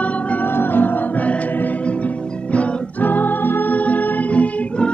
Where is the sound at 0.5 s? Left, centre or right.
Left.